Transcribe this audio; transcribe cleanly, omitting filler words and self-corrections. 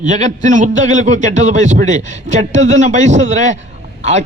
ಜಗತ್ತಿನ ಉದ್ದಗಲಕ್ಕೂ ಕೆಟ್ಟದ್ದು ಬಯಸಬೇಡಿ. ಕೆಟ್ಟದ್ದನ್ನು ಬಯಸಿದ್ರೆ ಆ.